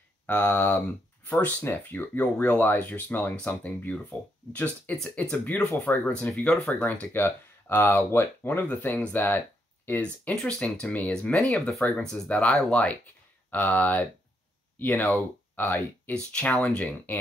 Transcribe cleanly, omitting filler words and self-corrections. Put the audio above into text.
First sniff, you'll realize you're smelling something beautiful. Just, it's a beautiful fragrance. And if you go to Fragrantica, one of the things that is interesting to me is many of the fragrances that I like, you know, is challenging.